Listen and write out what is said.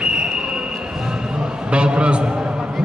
Балл красный.